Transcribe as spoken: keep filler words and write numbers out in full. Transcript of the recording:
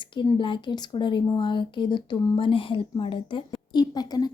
Skin black heads ಕೂಡ remove ಆಗೋಕ್ಕೆ ಇದು ತುಂಬಾ ಹೆಲ್ಪ್ ಮಾಡುತ್ತೆ. ಈ ಪ್ಯಾಕನ್ನು.